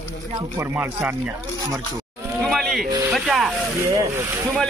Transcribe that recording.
Super માલ સાનિયા મરચું. 44 50 44.